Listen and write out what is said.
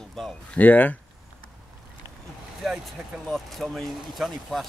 Bolt. Yeah. They take a lot. I mean, it's only plastic.